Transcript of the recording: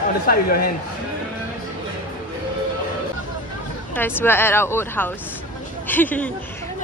On the side with your hands. Guys, we are at our old house.